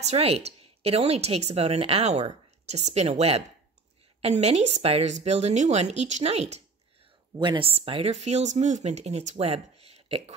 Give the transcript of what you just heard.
That's right. It only takes about an hour to spin a web. And many spiders build a new one each night. When a spider feels movement in its web, it